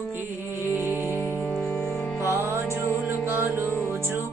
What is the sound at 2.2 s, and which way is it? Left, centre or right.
Music, right.